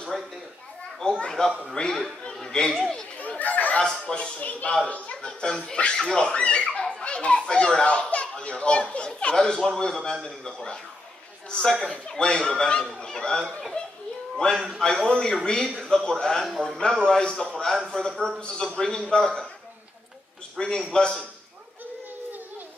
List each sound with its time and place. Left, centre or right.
0.1 s a man's voice: centre
1.0 s a man's voice: centre
3.2 s fowl: left
3.8 s speech: centre
5.2 s a man's voice: centre
20.5 s a man's voice: centre